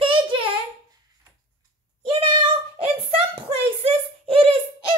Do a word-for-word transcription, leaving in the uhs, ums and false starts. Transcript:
Pigeon? You know, in some places it is.